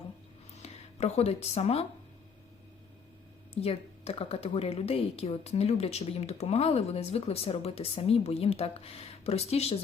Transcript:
Проходить сама. Є така категорія людей, які от не люблять, щоб їм допомагали, вони звикли все робити самі, бо їм так простіше.